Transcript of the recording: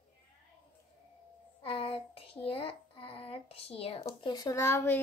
And here and here. Okay, so now we